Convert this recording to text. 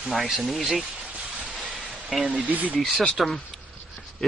Nice and easy. And the DVD system